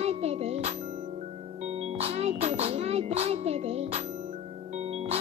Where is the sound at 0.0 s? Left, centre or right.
Right.